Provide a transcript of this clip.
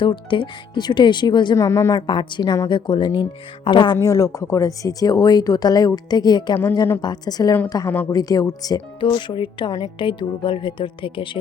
উঠতে কিছুটা এসেই বলছে, মামা আমার পারছি না, আমাকে কোলে নিন। আবার আমিও লক্ষ্য করেছি যে ও এই দোতলায় উঠতে গিয়ে কেমন যেন বাচ্চা ছেলের মতো হামাগুড়ি দিয়ে উঠছে। তো শরীরটা অনেকটাই দুর্বল ভেতর থেকে, সেই।